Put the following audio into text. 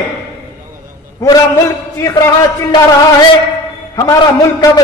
पूरा मुल्क चीख रहा, चिल्ला रहा है। हमारा मुल्क का।